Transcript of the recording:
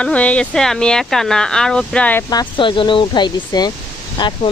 হয়ে গেছে, আমি একা না, আরও প্রায় 5-6 জনে উঠাই দিছে। এখন।